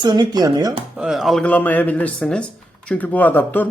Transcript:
Sönük yanıyor. Algılamayabilirsiniz. Çünkü bu adaptör.